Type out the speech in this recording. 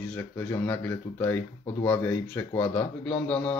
Że ktoś ją nagle tutaj podławia i przekłada. Wygląda na